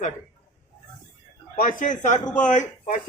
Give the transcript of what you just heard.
560 रुपये, 500.